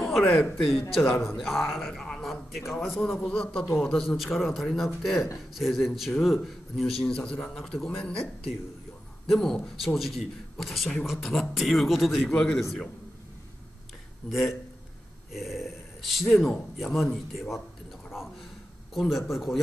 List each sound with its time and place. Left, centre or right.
0.4 s a man's voice: centre
9.3 s a man's voice: centre
12.2 s a man's voice: centre
14.3 s a man's voice: centre
18.9 s a man's voice: centre